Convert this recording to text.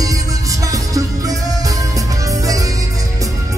Even starts to burn, baby.